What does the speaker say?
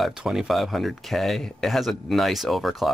2500K. It has a nice overclock.